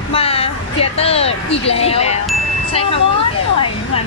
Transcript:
มา theater อีกแล้ว ใช้คำว่า บ่อยเหมือน